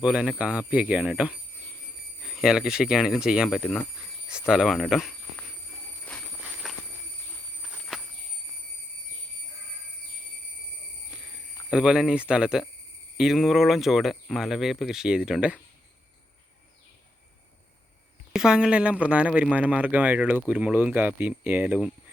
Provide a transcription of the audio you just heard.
അതുപോലെ തന്നെ കാപ്പിയൊക്കെയാണ് കേട്ടോ. ഏലകൃഷിയൊക്കെ ആണെങ്കിലും ചെയ്യാൻ പറ്റുന്ന സ്ഥലമാണ് കേട്ടോ. അതുപോലെ തന്നെ ഈ സ്ഥലത്ത് 200ഓളം ചോട് മലവേപ്പ് കൃഷി ചെയ്തിട്ടുണ്ട്. ഈ ഭാഗങ്ങളിലെല്ലാം പ്രധാന വരുമാന മാർഗ്ഗമായിട്ടുള്ളത് കുരുമുളകും കാപ്പിയും ഏലവും.